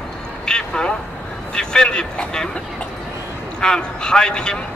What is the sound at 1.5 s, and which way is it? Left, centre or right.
Speech, centre.